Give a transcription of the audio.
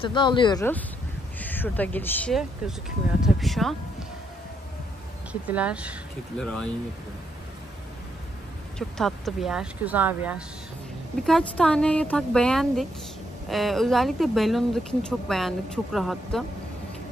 Da alıyoruz. Şurada girişi gözükmüyor tabii şu an. Kediler. Kediler ayin yapıyor. Çok tatlı bir yer, güzel bir yer. Birkaç tane yatak beğendik. Özellikle Bellon'dakini çok beğendik. Çok rahattı.